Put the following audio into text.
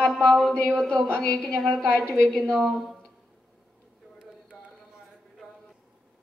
ആത്മാവും ദൈവത്വവും അങ്ങേക്ക് ഞങ്ങൾ കാഴ്ചവെക്കുന്നു.